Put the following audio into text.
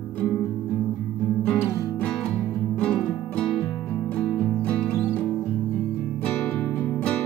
(no speech)